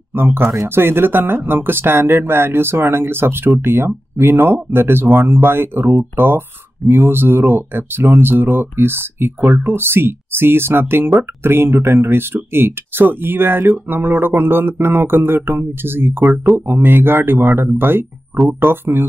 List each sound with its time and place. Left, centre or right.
0.1 s speech: right